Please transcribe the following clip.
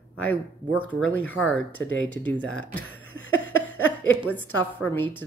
I worked really hard today to do that. It was tough for me to